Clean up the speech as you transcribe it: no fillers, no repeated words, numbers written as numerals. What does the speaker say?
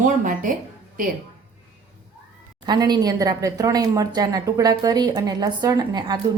મોણ માટે તેલ. ખાંડણીની અંદર આપણે ત્રણેય મરચાંના ટુકડા કરી અને લસણ અને આદુ.